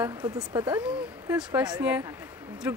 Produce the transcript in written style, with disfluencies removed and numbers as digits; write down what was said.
Wodospadami też właśnie.